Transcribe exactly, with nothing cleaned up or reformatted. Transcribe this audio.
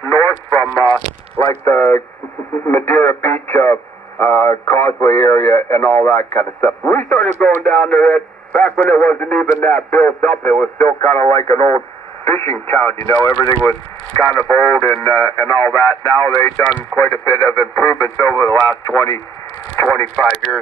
North from uh, like the Madeira Beach uh, uh, Causeway area and all that kind of stuff. We started going down there, Ed, back when it wasn't even that built up. It was still kind of like an old fishing town, you know. Everything was kind of old and uh, and all that. Now they've done quite a bit of improvements over the last twenty, twenty-five years.